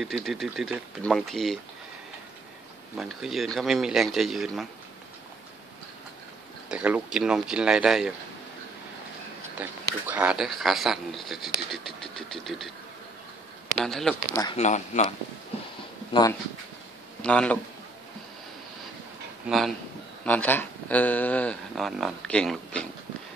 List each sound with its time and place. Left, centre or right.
0.0 s speech: centre
3.0 s speech: centre
6.7 s speech: centre
10.0 s speech: centre
13.8 s speech: centre
14.4 s speech: left
16.1 s speech: centre
17.2 s a man's voice: centre
19.4 s speech: centre